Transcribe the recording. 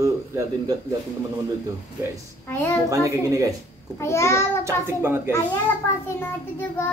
Liatin teman-teman dulu tuh, guys. Mukanya kayak gini, guys. Kupu-kupunya cantik banget, guys. Ayah lepasin aja juga.